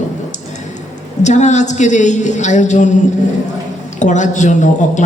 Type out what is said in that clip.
যারা আজকের এই আয়োজন করার জন্য।